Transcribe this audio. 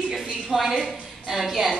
Your feet pointed, and again,